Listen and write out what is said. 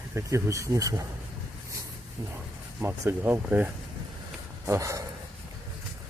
Такі гучні, що, ну, Максик гавкає. Ах.